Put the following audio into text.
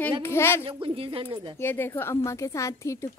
घर। ये देखो अम्मा के साथ थी।